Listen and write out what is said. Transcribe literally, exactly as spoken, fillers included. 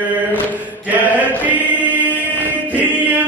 कहती थी।